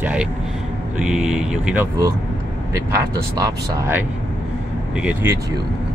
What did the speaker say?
Chạy thì nhiều khi nó vượt, they pass the stop sign, they get hit you.